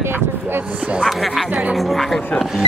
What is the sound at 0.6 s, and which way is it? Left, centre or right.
Speech, right.